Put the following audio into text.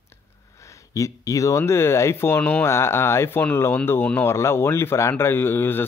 இது வந்து ஐஃபோனில் வந்து இன்னும் வரல, only for Android users.